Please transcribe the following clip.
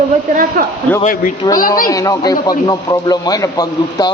જો ભાઈ, B12 નો એનો કંઈ પગનો પ્રોબ્લેમ હોય ને, પગ દુખતા.